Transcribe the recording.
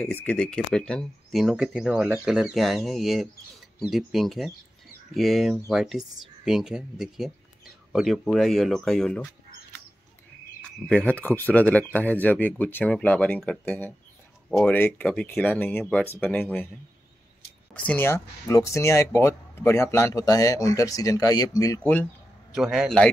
इसके देखिए पैटर्न तीनों के तीनों अलग कलर के आए हैं। ये डीप पिंक है, ये वाइटिश पिंक है देखिए, और ये पूरा येलो का येलो। बेहद खूबसूरत लगता है जब ये गुच्छे में फ्लावरिंग करते हैं। और एक अभी खिला नहीं है, बर्ड्स बने हुए हैं। ग्लोक्सिनिया एक बहुत बढ़िया प्लांट होता है विंटर सीजन का। ये बिल्कुल जो है लाइट।